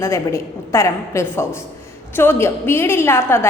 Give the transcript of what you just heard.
എവിടെ? ഉത്തരം cliff house. ചോദ്യം: വീടില്ലാത്ത.